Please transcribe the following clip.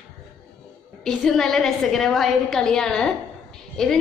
ഇത് നല്ല രസകരമായൊരു കളിയാണ്. ഇത്.